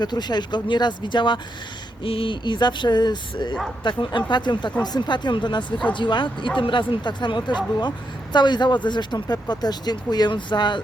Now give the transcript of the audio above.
Piotrusia już go nieraz widziała i zawsze z taką empatią, taką sympatią do nas wychodziła i tym razem tak samo też było. Całej załodze zresztą Pepco też dziękuję za